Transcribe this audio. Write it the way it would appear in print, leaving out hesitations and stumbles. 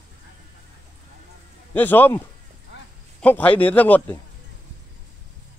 ยายสม ของไผนี่เรื่องรถนี่